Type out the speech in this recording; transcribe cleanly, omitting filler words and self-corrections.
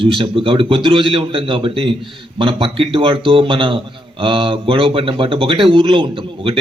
చూసినప్పుడు. కాబట్టి కొద్ది రోజులే ఉంటాం కాబట్టి మన పక్కింటి వాడితో మన గొడవ పడిన పాట ఒకటే ఊర్లో ఉంటాం, ఒకటే.